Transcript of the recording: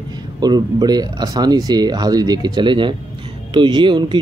और बड़े आसानी से हाज़िरी दे के चले जाएँ। तो ये उनकी।